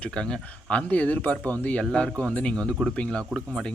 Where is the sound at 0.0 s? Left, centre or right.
Centre; by 1.5 s left.